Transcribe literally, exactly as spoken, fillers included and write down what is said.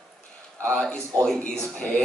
Uh, it's only East.